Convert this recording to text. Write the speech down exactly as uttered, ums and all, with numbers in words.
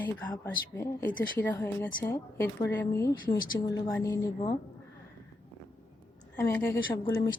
ভাব আসবে। এই তো শিরা হয়ে গেছে। এরপরে আমি মিষ্টিগুলো বানিয়ে নেব। আমি একে একে সবগুলো মিষ্টি।